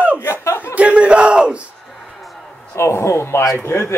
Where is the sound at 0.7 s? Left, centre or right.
Right.